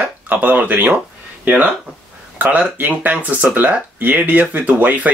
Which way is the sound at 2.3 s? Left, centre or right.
Right.